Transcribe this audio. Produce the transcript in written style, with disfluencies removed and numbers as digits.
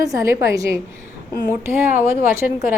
झाले पाहिजे. मोठ्या आवाजात वाचन करा.